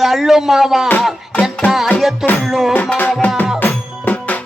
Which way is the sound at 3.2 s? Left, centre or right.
Left.